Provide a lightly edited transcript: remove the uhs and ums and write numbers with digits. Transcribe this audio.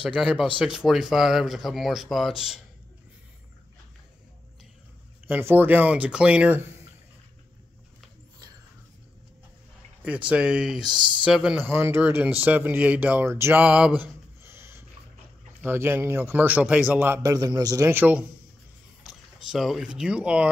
So I got here about 6:45. There's a couple more spots. And 4 gallons of cleaner. It's a $778 job. Again, you know, commercial pays a lot better than residential. So if you are